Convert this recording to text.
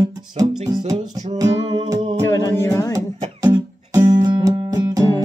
Something so strong. Do it on your own.